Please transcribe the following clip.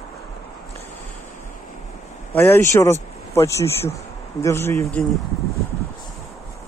А я еще раз почищу. Держи, Евгений.